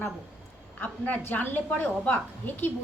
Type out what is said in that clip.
আপনারা জানলে পরে অবাক, এ কি।